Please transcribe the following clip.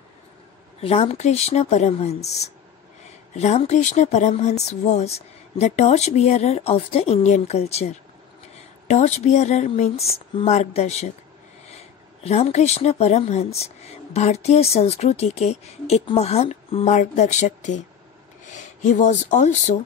Ramakrishna Paramhans. Ramakrishna Paramhans was the torch bearer of the Indian culture. Torch bearer means मार्गदर्शक। रामकृष्ण परमहंस भारतीय संस्कृति के एक महान मार्गदर्शक थे। He was also